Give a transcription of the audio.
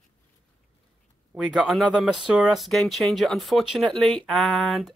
We got another Masouras game changer, unfortunately, and